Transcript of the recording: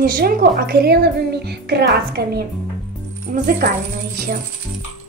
Снежинку акриловыми красками. Музыкальную еще.